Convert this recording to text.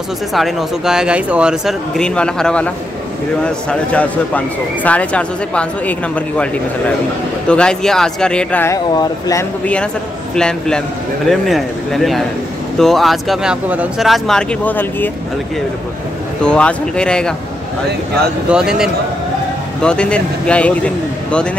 900 से 950 का है गाइस। और सर ग्रीन वाला, हरा वाला? 450 500। 450 से 500 एक नंबर की क्वालिटी में चल रहा है अभी। तो गाइस ये आज का रेट रहा है। और फ्लैम भी है ना sir? Flame नहीं आया, फ्लेम नहीं आया। तो आज का मैं आपको बता दूँ सर, आज मार्केट बहुत हल्की है। हल्की है बिल्कुल। तो आज हल्का ही रहेगा। आज 2-3 दिन, 2-3 दिन या एक ही दिन? 2-3 दिन।